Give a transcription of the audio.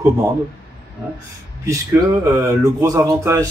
Commande, hein, puisque le gros avantage,